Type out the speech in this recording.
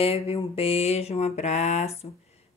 Um beijo, um abraço.